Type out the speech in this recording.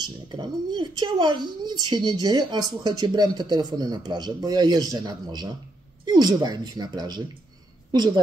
Ekranu niech działa i nic się nie dzieje, a słuchajcie, brałem te telefony na plażę, bo ja jeżdżę nad morze i używałem ich na plaży.